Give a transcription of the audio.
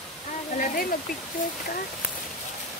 Wala din, magpicture ka.